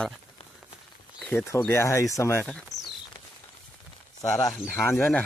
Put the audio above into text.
खेत हो गया है इस समय का, सारा धान जो है ना।